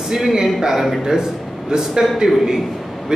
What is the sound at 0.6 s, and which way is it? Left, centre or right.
A man's voice, centre.